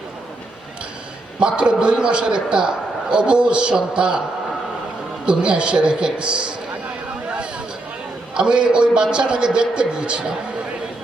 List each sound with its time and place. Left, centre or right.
1.4 s a man's voice: right
5.2 s a man's voice: right
6.1 s a man's voice: right
8.4 s a man's voice: right